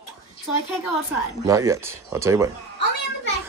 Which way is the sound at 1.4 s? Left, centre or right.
Centre.